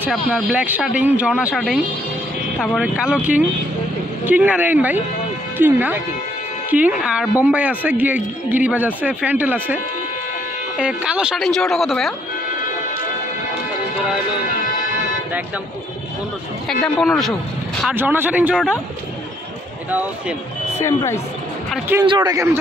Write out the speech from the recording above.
আপনার ব্ল্যাক শার্টিং, ঝর্ণা শার্টিং, তারপরে কালো কিং, কিং না রেইন ভাই? কিং না, কিং। আর বোম্বাই আছে, গিরিবাজ আছে, ফ্যান্টেল আছে। কালো শার্টিং জোড়াটা কত ভাইয়া? একদম 1500। একদম 1500। আর ঝর্ণা শার্টিং জোড়াটা? এটাও same. Same price. আর কিং জোড়াটা কেমন?